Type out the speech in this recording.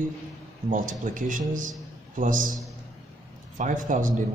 Multiplications plus 5,000 in.